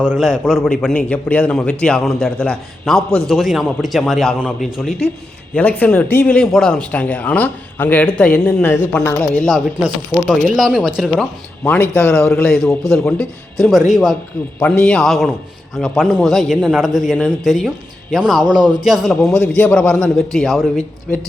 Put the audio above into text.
அவர்களை குளறுபடி பண்ணி எப்படியாவது நம்ம வெற்றி ஆகணும், இந்த இடத்துல 40 தொகுதி நாம் பிடிச்ச மாதிரி ஆகணும் அப்படின்னு சொல்லிட்டு எலெக்ஷன் டிவிலையும் போட ஆரம்பிச்சிட்டாங்க. ஆனால் அங்கே எடுத்த என்னென்ன இது பண்ணாங்களோ எல்லா விட்னஸும் ஃபோட்டோ எல்லாமே வச்சுருக்கிறோம். மாணிக் தாகூர் அவர்களை இது ஒப்புதல் கொண்டு திரும்ப ரீவாக்கு பண்ணியே ஆகணும். அங்கே பண்ணும்போது தான் என்ன நடந்தது என்னென்னு தெரியும். ஏன்னா அவ்வளோ வித்தியாசத்தில் போகும்போது விஜயபிரபாகரன் தான் வெற்றி. அவர் வெற்றி.